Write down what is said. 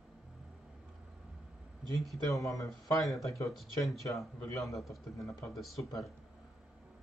Dzięki temu mamy fajne takie odcięcia, wygląda to wtedy naprawdę super.